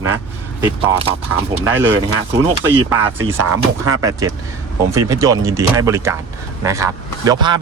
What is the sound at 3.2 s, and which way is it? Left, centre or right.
Speech, right.